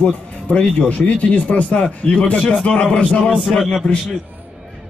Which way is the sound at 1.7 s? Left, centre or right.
Left.